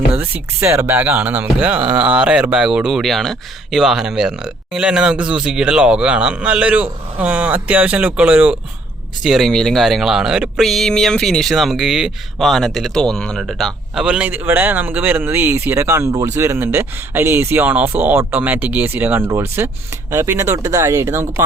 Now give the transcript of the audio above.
6 air ബാഗാണ് നമുക്ക്. 6 air ബാഗോട് കൂടിയാണ് ഈ വാഹനം വരുന്നത്. ഇതിൽ തന്നെ നമുക്ക് സുസുക്കിയുടെ ലോഗോ കാണാം. നല്ലൊരു അത്യാവശ്യം ലുക്കുള്ളൊരു സ്റ്റിയറിംഗ് വീലും കാര്യങ്ങളാണ്. ഒരു പ്രീമിയം ഫിനിഷ് നമുക്ക് ഈ വാഹനത്തിൽ തോന്നുന്നുണ്ട് കേട്ടോ. അതുപോലെ തന്നെ ഇവിടെ നമുക്ക് വരുന്നത് AC-യുടെ കൺട്രോൾസ് വരുന്നുണ്ട്. അതിൽ AC on off, automatic AC-യുടെ controls. പിന്നെ തൊട്ട് താഴെയായിട്ട് നമുക്ക്